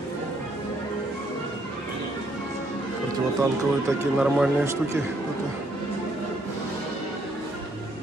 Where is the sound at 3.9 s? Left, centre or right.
Centre.